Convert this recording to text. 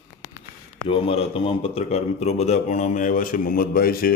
જો અમારા તમામ પત્રકાર મિત્રો બધા પણ અમે આવ્યા છે. મોહમ્મદભાઈ છે.